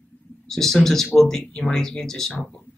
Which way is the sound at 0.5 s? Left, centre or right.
Centre.